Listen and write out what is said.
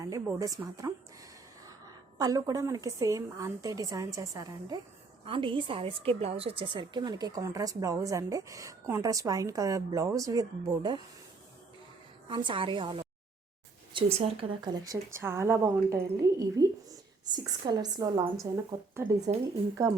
అండి బోర్డర్స్ మాత్రం. పళ్ళు కూడా మనకి సేమ్ అంతే డిజైన్ చేశారండి. అండ్ ఈ శారీస్కి బ్లౌజ్ వచ్చేసరికి మనకి కాంట్రాస్ట్ బ్లౌజ్ అండి. Contrast wine colour blouse with border and saree all. చూశారు కదా, కలెక్షన్ చాలా బాగుంటాయండి. ఇవి సిక్స్ కలర్స్లో లాంచ్ అయిన కొత్త డిజైన్ ఇంకా.